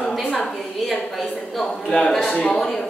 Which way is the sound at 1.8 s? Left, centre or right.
Centre.